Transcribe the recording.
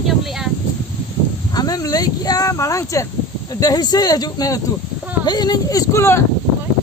ᱟᱸᱡᱚᱢ ᱞᱮᱜᱼᱟ᱾ ᱟᱢᱮᱢ ᱞᱟᱹᱭ ᱠᱮᱜᱼᱟ ᱢᱟᱲᱟᱝ ᱪᱮᱫ ᱰᱟᱹᱦᱤ ᱥᱮᱫ ᱦᱤᱡᱩᱜ ᱢᱮ ᱟᱹᱛᱩ᱾ ᱦᱚᱸ᱾ ᱦᱮᱡ ᱮᱱᱟᱹᱧ ᱥᱠᱩᱞ ᱚᱲᱟᱜ᱾ ᱦᱳᱭ᱾